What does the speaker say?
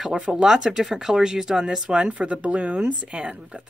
Colorful, lots of different colors used on this one for the balloons, and we've got